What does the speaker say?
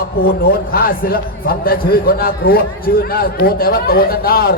ปูโนนข้าเสือ ฟังแต่ชื่อก็น่ากลัว ชื่อน่ากลัวแต่ว่าตัวนั้นน่า